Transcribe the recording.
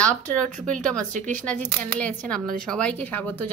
লাভ taro 222 আমার শ্রীকৃষ্ণাজির চ্যানেলে এসেছেন, আপনাদের সবাইকে স্বাগত।